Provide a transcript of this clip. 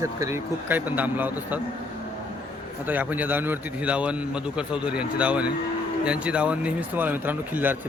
शेतकरी खूप काही पण दाम लावत असतात. आता आपण ज्या दावणीवरती, ही दावण मधुकर चौधरी यांची दावण आहे. यांची दावण नेहमीच तुम्हाला मित्रांनो खिल्लारचे.